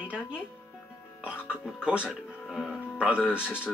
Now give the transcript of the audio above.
Don't you? Oh, of course I do. Brothers, sisters.